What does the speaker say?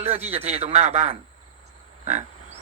เลือกที่จะเทตรงหน้าบ้าน นะ